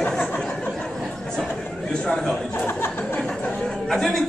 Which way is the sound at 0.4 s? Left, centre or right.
Centre.